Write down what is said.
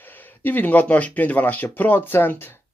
I wilgotność 5-12%.